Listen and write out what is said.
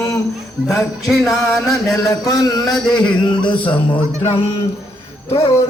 దక్షిణాన నెలకొన్నది హిందూ సముద్రం.